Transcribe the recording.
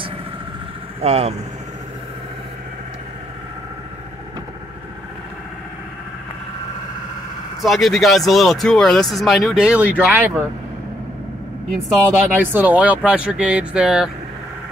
So I'll give you guys a little tour. This is my new daily driver. He installed that nice little oil pressure gauge there.